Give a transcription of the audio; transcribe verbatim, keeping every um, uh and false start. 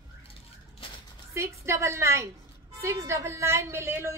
Six double nine, six double nine में ले लो।